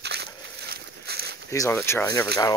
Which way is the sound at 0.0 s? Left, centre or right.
Right.